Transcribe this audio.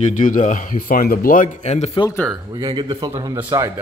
You find the plug and the filter. We're going to get the filter from the side.